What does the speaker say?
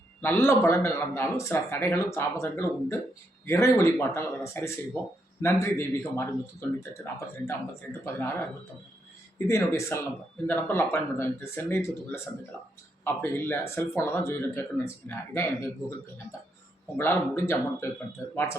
நல்ல பலன்கள் நடந்தாலும் சில தடைகளும் தாமதங்களும் உண்டு. இறை வழிபாட்டால் அதை சரி செய்வோம். நன்றி. தெய்வீக மாரிமுத்து 9842521669. இது என்னுடைய செல் நம்பர். இந்த நம்பரில் அப்பாயின்மெண்ட் வாங்கிட்டு சென்னை தூத்துக்குடியில் சந்திக்கலாம். அப்படி இல்லை செல்ஃபோனில் தான் ஜோதிடம் கேட்கணும்னு நினச்சிங்கன்னா இதான் என்னுடைய Google Pay number. உங்களால் முடிஞ்ச அமௌண்ட் பே பண்ணிட்டு வாட்ஸ்அப்.